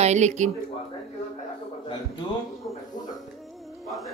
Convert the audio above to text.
लेकिन।